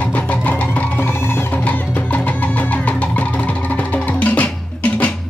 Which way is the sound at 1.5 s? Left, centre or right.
Left.